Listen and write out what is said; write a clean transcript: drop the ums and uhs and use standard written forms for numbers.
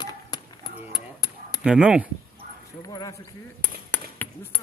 É. Não é não? Se eu morasse aqui,